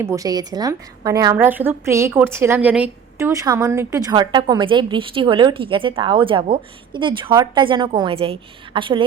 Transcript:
বসে গেছিলাম। মানে আমরা শুধু প্রে করছিলাম যেন একটু সামান্য একটু ঝড়টা কমে যায়, বৃষ্টি হলেও ঠিক আছে তাও যাব, কিন্তু ঝড়টা যেন কমে যায়। আসলে।